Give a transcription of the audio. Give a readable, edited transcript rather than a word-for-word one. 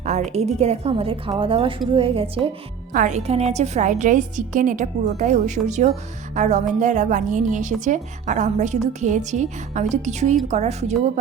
আর এইদিকে দেখো আমাদের খাওয়া দাওয়া শুরু হয়ে গেছে। আর এখানে আছে fried rice, chicken, এটা পুরোটাই ঐশ্বর্য আর রমেনদারা বানিয়ে নিয়ে এসেছে, আর আমরা শুধু খেয়েছি। আমি তো কিছুই করার সুযোগও।